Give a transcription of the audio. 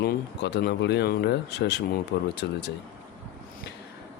কথা না বলে আমরা সরাসরি মূল পর্বে চলে যাই।